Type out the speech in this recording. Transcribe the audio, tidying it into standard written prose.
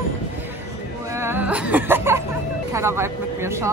Well. Keiner vibet mit mir, schau.